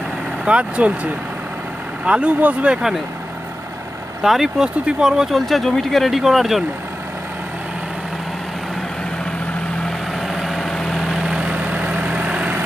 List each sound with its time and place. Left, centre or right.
0.5 s speech: centre
4.2 s speech: centre
9.8 s vehicle: centre